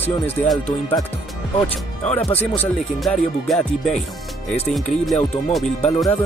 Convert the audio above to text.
De alto impacto. 8. Ahora pasemos al legendario Bugatti Veyron. Este increíble automóvil, valorado